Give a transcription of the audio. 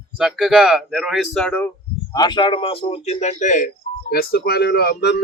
చక్కగా నిర్వహిస్తాడు. ఆషాఢ మాసం వచ్చిందంటే బెస్తపాలెంలో అందరినీ.